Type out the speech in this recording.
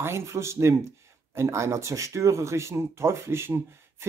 Einfluss nimmt in einer zerstörerischen, teuflischen,